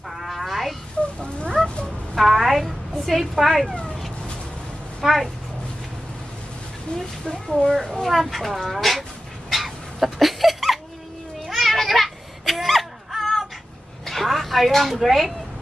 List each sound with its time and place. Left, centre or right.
0.2 s a sound: centre
2.1 s a sound: centre
5.0 s speech: centre
7.2 s speech: left
8.0 s speech: centre
9.5 s dog: centre
11.4 s baby cry: centre
14.0 s a sound: centre
14.9 s speech: centre